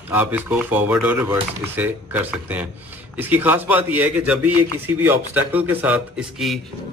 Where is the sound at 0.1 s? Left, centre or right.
Centre.